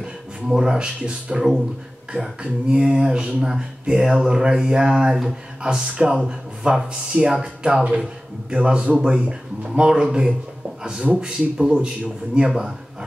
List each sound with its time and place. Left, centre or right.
0.5 s speech: centre
2.1 s speech: right
2.7 s speech: centre